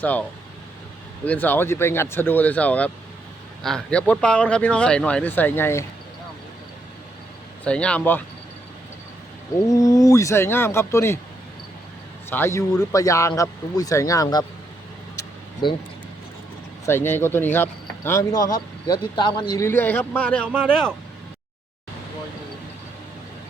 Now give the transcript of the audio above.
เช้า มื้ออื่นเช้าเขาสิไปงัดชะโดแต่เช้าครับ อ่ะเดี๋ยวปลดปลาก่อนครับพี่น้องครับใส่หน่อยหรือใส่ใหญ่ ใส่งามบ่ โอ้ยใส่งามครับตัวนี้ สายยูหรือปลายางครับอุ้ยใส่งามครับ เบิ้ง ใส่ไงก็ตัวนี้ครับพี่น้องครับเดี๋ยวติดตามกันอีกเรื่อยๆครับมาแล้วมาแล้ว